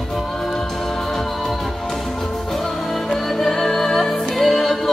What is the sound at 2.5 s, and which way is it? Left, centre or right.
Music, centre.